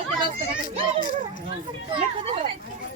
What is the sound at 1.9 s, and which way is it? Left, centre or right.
Speech, right.